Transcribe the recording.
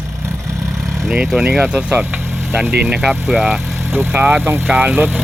นี้ตัวนี้ก็ทดสอบดันดินนะครับเผื่อลูกค้าต้องการรถ